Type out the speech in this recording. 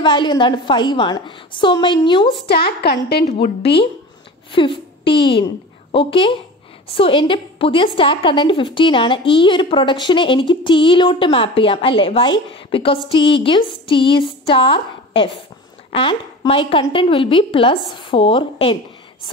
Value എന്താണ്? 5 ആണ്. So my new stack content would be 15. Okay, so എന്റെ പുതിയ സ്റ്റാക്ക് കണ്ടന്റ് 15 ആണ്. ഈ ഒരു പ്രൊഡക്ഷനെ എനിക്ക് ടിയിലോട്ട് മാപ്പ് ചെയ്യാം, അല്ലേ? Why? Because T gives T star F and my content will be plus 4n.